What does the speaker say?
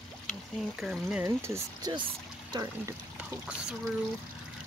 I think our mint is just starting to poke through.